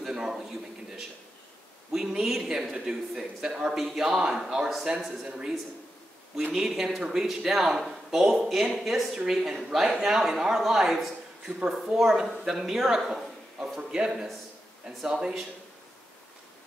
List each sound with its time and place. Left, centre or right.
0.0 s a sound: centre
1.9 s speech: centre
2.7 s speech: centre
6.7 s speech: centre